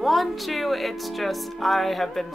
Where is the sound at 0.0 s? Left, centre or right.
Centre.